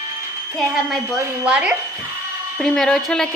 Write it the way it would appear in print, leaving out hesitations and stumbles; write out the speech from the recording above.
Can I have my boiling water? Primero échale.